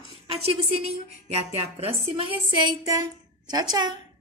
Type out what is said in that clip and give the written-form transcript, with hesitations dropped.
Ative o sininho e até a próxima receita. Tchau, tchau!